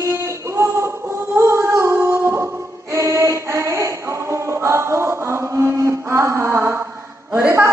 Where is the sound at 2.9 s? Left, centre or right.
Right.